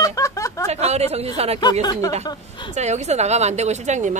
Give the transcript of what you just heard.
자, 가을에 정신산악회 오겠습니다. 자, 여기서 나가면 안 되고 실장님.